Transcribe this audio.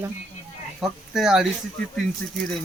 फक्त 250 ते 300ची रेंज.